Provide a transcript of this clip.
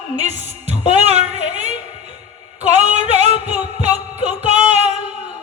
নিষ্ঠুৰ এই কৌৰৱ পক্ষকাল।